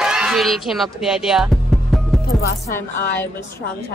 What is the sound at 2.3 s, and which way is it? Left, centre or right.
Speech, left.